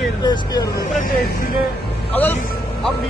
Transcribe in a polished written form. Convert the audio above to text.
Tasty ആയിരുന്നു. അത് ആ.